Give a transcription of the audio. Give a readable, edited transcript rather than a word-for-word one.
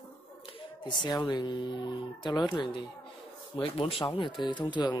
Thì cell này, Telus này thì MX46 này thì thông thường.